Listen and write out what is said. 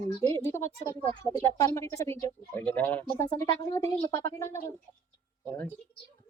Hindi, dito ka sa tabi ko. Lapit lang, para makita sa video. Ayun na. Magsasalita ka nga din, magpapakilala ka. Ay.